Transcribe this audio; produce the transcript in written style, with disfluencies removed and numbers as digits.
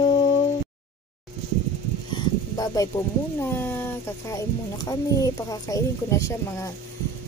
Bye-bye po muna. Kakain muna kami. Pakakainin ko na siya mga.